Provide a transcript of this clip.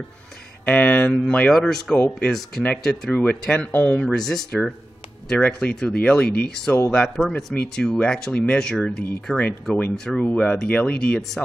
And my other scope is connected through a 10 ohm resistor directly to the LED, so that permits me to actually measure the current going through the LED itself.